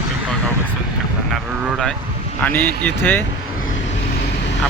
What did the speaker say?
पिंपळगाव बसवंतकडे जाणारा रोड आहे आणि इथे.